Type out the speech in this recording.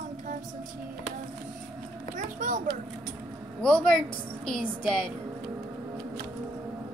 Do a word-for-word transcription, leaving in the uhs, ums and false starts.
Long time since he has. Where's Wilbert? Wilbert is dead.